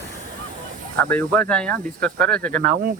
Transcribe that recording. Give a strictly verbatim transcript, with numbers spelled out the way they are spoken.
આ બે ઊભા છે અહીંયા, ડિસ્કસ કરે છે કે નાવું.